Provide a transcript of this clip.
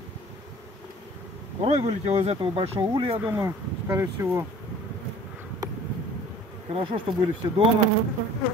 Рой вылетел из этого большого улья, я думаю, скорее всего. Хорошо, что были все дома.